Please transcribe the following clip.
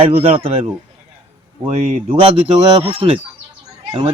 বাইরবো দাঁড়াতে পারবো ওই ডুগা দুটো ফুসকুনিত। এর মধ্যে।